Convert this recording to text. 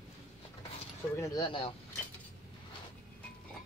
So we're going to do that now.